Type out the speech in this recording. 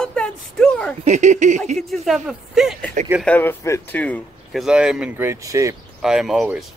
That store. I could just have a fit. I could have a fit too, because I am in great shape. I am always.